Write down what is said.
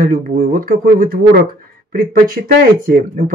Любую. Вот какой вы творог предпочитаете.